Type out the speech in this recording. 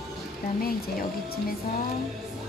그 다음에 이제 여기쯤에서.